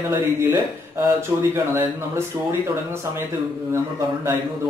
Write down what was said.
എന്നുള്ള രീതിയിൽ ചോദിക്കുകയാണ്. അതായത് നമ്മൾ സ്റ്റോറി തുടങ്ങുന്ന സമയത്ത് നമ്മൾ പറഞ്ഞിട്ടുണ്ടായിരുന്നു.